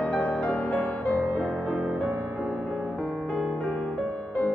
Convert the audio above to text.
(no speech)